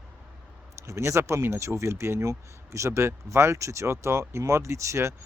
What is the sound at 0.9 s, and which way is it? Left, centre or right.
Speech, right.